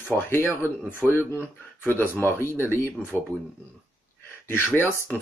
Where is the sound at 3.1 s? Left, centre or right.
Right.